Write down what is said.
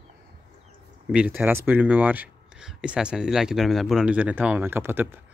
Bir teras bölümü var. İsterseniz ileriki dönemde buranın üzerine tamamen kapatıp